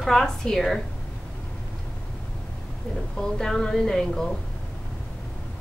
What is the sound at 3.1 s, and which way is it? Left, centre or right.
A woman's voice, centre.